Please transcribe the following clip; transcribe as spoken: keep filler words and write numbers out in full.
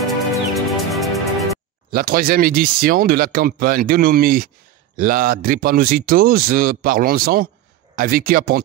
La troisième édition de la campagne dénommée la drépanocytose, parlons-en, a vécu à Pointe.